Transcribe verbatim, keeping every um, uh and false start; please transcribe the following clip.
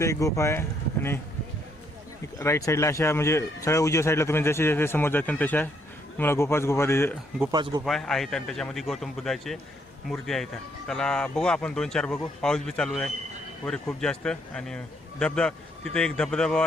एक गुफा आहे आणि राईट साईडला अशा, म्हणजे सगळ्या उजव्या साईडला तुम्ही जसे जसे समोर जाते तशा तुम्हाला गुफाच गुफा दे गुफाच गुफा आहेत आणि त्याच्यामध्ये गौतम बुद्धाचे मूर्ती आहेत. त्याला बघू आपण, दोन चार बघू. पाऊस बी चालू आहे वर खूप जास्त आणि धबधबा तिथे एक धबधबा.